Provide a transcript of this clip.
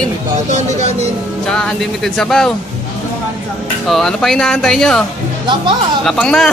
Ito hindi kanin. Tsaka unlimited sabaw. Oh, ano pa inaantay nyo? Lapang! Lapang na!